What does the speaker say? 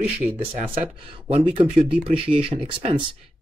Depreciate this asset. When we compute depreciation expense,